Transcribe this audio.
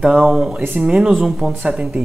Então, esse menos 1,75